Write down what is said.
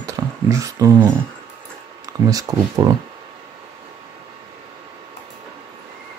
Giusto come scrupolo.